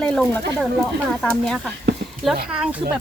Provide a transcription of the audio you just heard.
เลยลงแล้วก็เดินเลาะมาตามเนี้ยค่ะ แล้วทางคือแบบ